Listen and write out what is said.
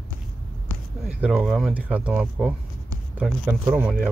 इधर होगा, मैं दिखाता हूँ आपको ताकि कंफर्म हो जाए।